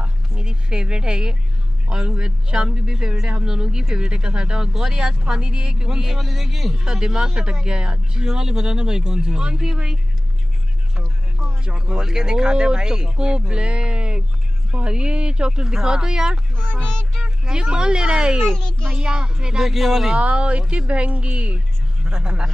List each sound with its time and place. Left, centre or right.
0.0 s a sound: right
1.9 s speech: centre
11.0 s a sound: centre
11.9 s speech: centre
16.7 s speech: centre
17.5 s speech: right
19.7 s speech: centre
20.2 s speech: right
22.0 s speech: right